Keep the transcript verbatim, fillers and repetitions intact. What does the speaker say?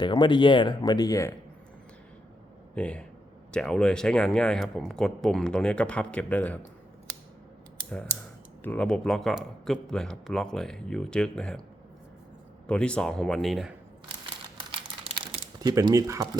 แต่ก็ไม่ได้แย่นะ ไม่ได้แย่ นี่แจ๋วเลยใช้งานง่ายครับผมกดปุ่มตรงนี้ก็พับเก็บได้เลยครับ ระบบล็อกก็กึ๊บเลยครับ ล็อกเลยอยู่จึ๊กนะครับ ตัวที่สองของวันนี้นะ ที่เป็นมีดพับ